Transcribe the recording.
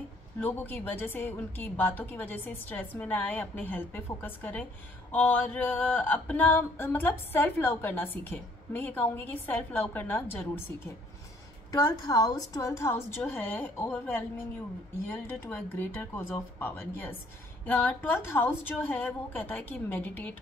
लोगों की वजह से, उनकी बातों की वजह से स्ट्रेस में ना आए, अपने हेल्थ पे फोकस करें और अपना मतलब सेल्फ लव करना सीखें। मैं ये कहूँगी कि सेल्फ लव करना ज़रूर सीखें। 12th house जो है, overwhelming you yield to a greater cause of power. Yes, 12th house जो है वो कहता है कि मेडिटेट।